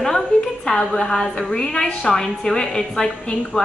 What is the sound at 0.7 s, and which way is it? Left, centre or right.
A woman's voice, centre.